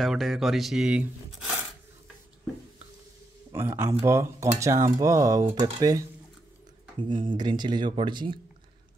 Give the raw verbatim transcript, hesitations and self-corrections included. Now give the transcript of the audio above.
ଗୋଟେ କରିଛି ଆମ୍ବ, କଞ୍ଚା ଆମ୍ବ ଆଉ ପେପେ, ଗ୍ରୀନ୍ ଚିଲି ଯେଉଁ ପଡ଼ିଛି।